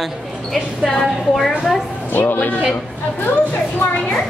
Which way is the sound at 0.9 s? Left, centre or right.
Centre.